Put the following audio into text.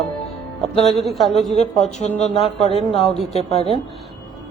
আপনারা যদি কালো জিরে পছন্দ না করেন নাও দিতে পারেন।